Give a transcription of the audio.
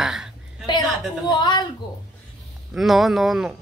Pero hubo algo. No, no, no.